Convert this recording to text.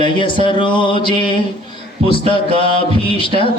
సరోజే పుస్తకాభీష్ట.